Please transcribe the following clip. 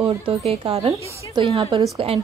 औरतों के कारण। तो यहाँ पर उसको।